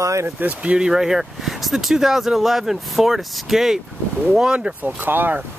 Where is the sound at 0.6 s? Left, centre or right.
Right.